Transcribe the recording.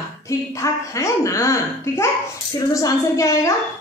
ठीक ठाक है ना, ठीक है। फिर उधर से आंसर क्या आएगा?